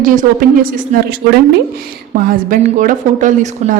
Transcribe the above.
చేసి ఓపెన్ చేసి ఇస్తున్నారు చూడండి. మా హస్బెండ్ కూడా ఫోటోలు తీసుకున్నారు.